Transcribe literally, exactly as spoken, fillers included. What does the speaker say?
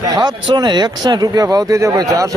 સાતસો ને એકસઠ રૂપિયા ભાવ થયો છે ભાઈ, ચારસો.